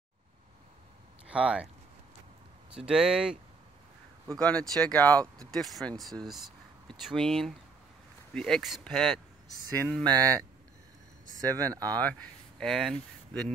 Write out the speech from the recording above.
Hi. Today we're gonna check out the differences between the Exped SynMat 7R and the